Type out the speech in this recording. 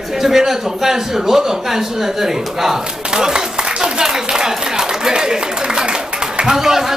这边的总干事罗总干事在这里啊。我是政战的小老弟啊，我也是政战的。他说他。